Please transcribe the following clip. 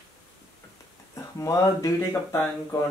म दुइटै कप्तानको।